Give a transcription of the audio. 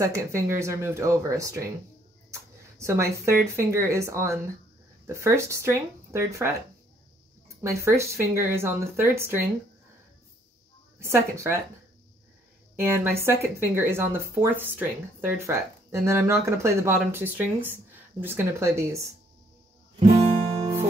Second fingers are moved over a string. So my third finger is on the first string, third fret. My first finger is on the third string, second fret. And my second finger is on the fourth string, third fret. And then I'm not going to play the bottom two strings. I'm just going to play these.